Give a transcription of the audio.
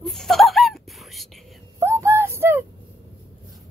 Få en booster!